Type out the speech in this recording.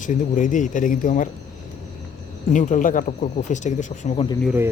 কিন্তু ঘুরিয়ে দিই, তাহলে কিন্তু আমার নিউট্রালটা কাট অফ করবো, ফেসটা কিন্তু সবসময় কন্টিনিউ রয়ে।